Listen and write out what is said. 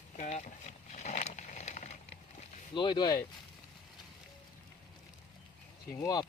ก็ โรยด้วย ขี้งัว